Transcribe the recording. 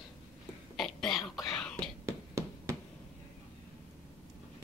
At Battleground.